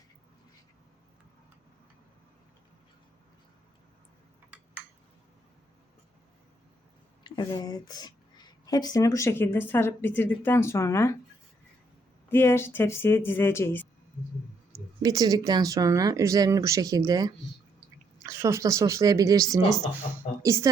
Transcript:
Evet. Hepsini bu şekilde sarıp bitirdikten sonra diğer tepsiye dizeceğiz. Bitirdikten sonra üzerini bu şekilde sosla soslayabilirsiniz.